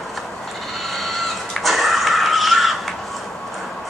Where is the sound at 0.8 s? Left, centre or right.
Centre.